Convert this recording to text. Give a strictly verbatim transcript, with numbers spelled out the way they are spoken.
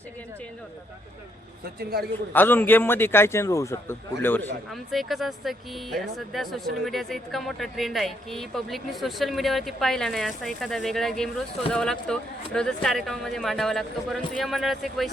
Game change होतात. अजून game मध्ये काय चेंज होऊ शकतं पुढल्या वर्षी? आमचं एकच असतं की सध्या सोशल मीडियाचा इतका मोठा ट्रेंड आहे की पब्लिकनी सोशल मीडियावरती पाहिला नाही असा एखादा वेगळा गेम रोज शोधावा लागतो, रोजच कार्यक्रमामध्ये मांडावा लागतो. परंतु या मंडळाचं एक वैशिष्ट्य.